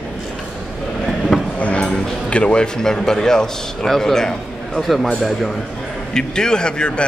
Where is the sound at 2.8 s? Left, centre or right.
Centre.